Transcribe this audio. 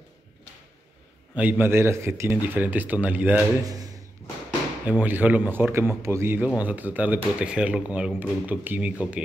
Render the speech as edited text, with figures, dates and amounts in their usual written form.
Hay maderas que tienen diferentes tonalidades. Hemos lijado lo mejor que hemos podido. Vamos a tratar de protegerlo con algún producto químico que